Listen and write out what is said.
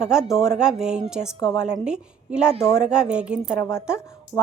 దోరగా వేయించేసుకోవాలండి. ఇలా దోరగా వేగిన తర్వాత.